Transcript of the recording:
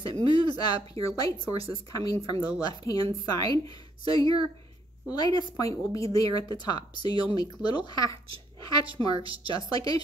As it moves up, your light source is coming from the left-hand side, so your lightest point will be there at the top. So you'll make little hatch marks just like I